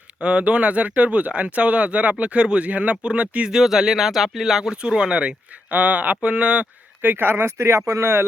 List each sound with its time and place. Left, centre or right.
0.2 s speech: right
3.5 s speech: centre; by 6.7 s right
7.0 s speech: right